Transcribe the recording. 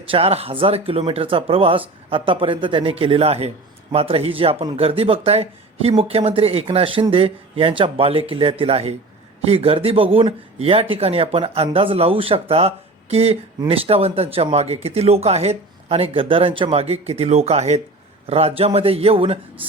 4000 किलोमीटरचा प्रवास आत्तापर्यंत त्यांनी केलेला आहे. मात्र ही जी आपण गर्दी बघताय, ही मुख्यमंत्री एकनाथ शिंदे यांच्या बालेकिल्ल्यातील आहे. ही गर्दी बघून या ठिकाणी आपण अंदाज लावू शकता की निष्ठावंतांच्या मागे किती लोक आहेत आणि गद्दारांच्या मागे किती लोक आहेत. राज्यामध्ये येऊन.